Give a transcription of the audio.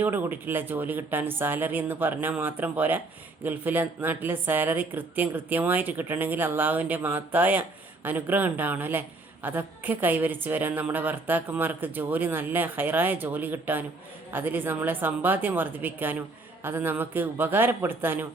കൂടിയിട്ടുള്ള ജോലി കിട്ടാനും, സാലറി എന്ന് പറഞ്ഞാൽ മാത്രം പോരാ, ഗൾഫിലെ നാട്ടിലെ സാലറി കൃത്യമായിട്ട് കിട്ടണമെങ്കിൽ അള്ളാഹുവിന്റെ മഹത്തായ അനുഗ്രഹം ഉണ്ടാവണം അല്ലേ? അതൊക്കെ കൈവരിച്ച് വരാൻ നമ്മുടെ ഭർത്താക്കന്മാർക്ക് ജോലി, നല്ല ഹൈറായ ജോലി കിട്ടാനും അതിൽ നമ്മളെ സമ്പാദ്യം വർദ്ധിപ്പിക്കാനും അത് നമുക്ക് ഉപകാരപ്പെടുത്താനും.